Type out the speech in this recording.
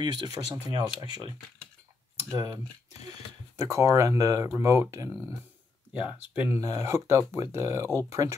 Used it for something else actually. The car and the remote, and yeah, it's been hooked up with the old printer.